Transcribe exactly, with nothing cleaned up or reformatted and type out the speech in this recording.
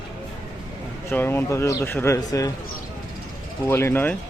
চরমন্তাজের উদ্দেশ্যে রয়েছে পূবালী নয়।